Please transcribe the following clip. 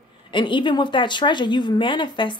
And even with that treasure, you've manifested.